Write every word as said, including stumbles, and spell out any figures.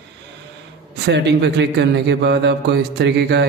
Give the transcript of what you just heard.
Setting पे click करने के बाद आपको इस तरीके का।